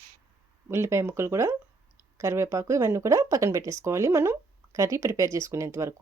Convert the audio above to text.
ఉల్లిపాయ ముక్కలు కూడా, కరివేపాకు ఇవన్నీ కూడా పక్కన పెట్టేసుకోవాలి మనం కర్రీ ప్రిపేర్ చేసుకునేంత వరకు.